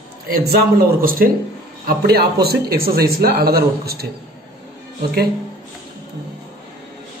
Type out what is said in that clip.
எக்ஸாம்பிளில் ஒரு கொஸ்டின், அப்படியே opposite எக்ஸசைஸில் another one question. Okay.